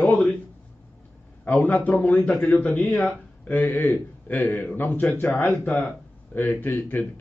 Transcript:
Audrey, a una trombonista que yo tenía, una muchacha alta, que